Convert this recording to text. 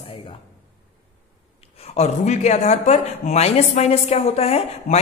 आएगा। और रूल के आधार पर माइनस माइनस क्या होता है?